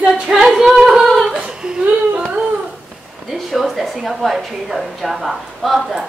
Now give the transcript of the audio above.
The treasure! This shows that Singapore had traded with Java, one of the